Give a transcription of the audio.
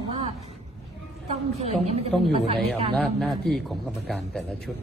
ว่า ต้องเชิญ ต้องอยู่ในอำนาจหน้าที่ของกรรมการแต่ละชุด